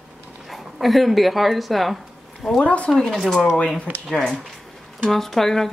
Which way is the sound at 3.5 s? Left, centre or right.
Centre.